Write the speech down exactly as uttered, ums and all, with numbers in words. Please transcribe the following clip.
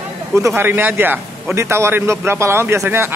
Untuk hari ini aja. Oh, ditawarin berapa lama biasanya?